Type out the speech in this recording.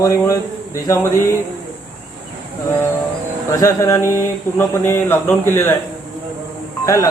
महामारीमुळे देशामध्ये प्रशासनाने पूर्णपणे लॉकडाऊन केलेलं आहे. त्या.